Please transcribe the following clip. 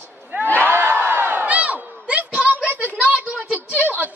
No! No! This Congress is not going to do a